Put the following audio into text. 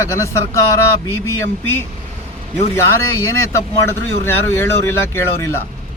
ಘನ ಸರ್ಕಾರ, BBMP, ಇವ್ರು ಯಾರೇ ಏನೇ ತಪ್ಪು ಮಾಡಿದ್ರು ಇವ್ರನ್ನ ಯಾರು ಹೇಳೋರಿಲ್ಲ, ಕೇಳೋರಿಲ್ಲ.